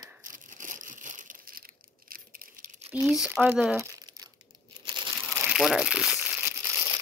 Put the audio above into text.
These are the, what are these?